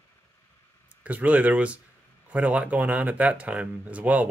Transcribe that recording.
Because really there was quite a lot going on at that time as well.